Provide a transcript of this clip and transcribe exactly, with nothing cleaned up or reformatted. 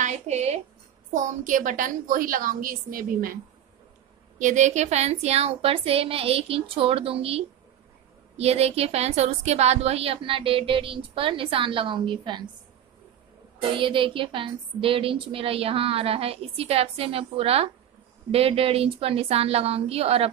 आए थे फोम के बटन, वही लगाऊंगी इसमें भी मैं। ये देखिए फ्रेंड्स, यहाँ ऊपर से मैं एक इंच छोड़ दूंगी। ये देखिए फ्रेंड्स, और उसके बाद वही अपना डेढ़ डेढ़ इंच पर निशान लगाऊंगी फ्रेंड्स। तो ये देखिए फ्रेंड्स, डेढ़ इंच मेरा यहाँ आ रहा है। इसी टाइप से मैं पूरा डेढ़ डेढ़ इंच पर निशान लगाऊंगी और।